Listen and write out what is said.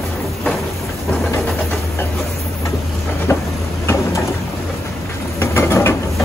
(no speech)